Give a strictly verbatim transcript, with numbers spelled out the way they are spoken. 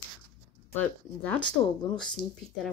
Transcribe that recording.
But that's the little sneak peek that I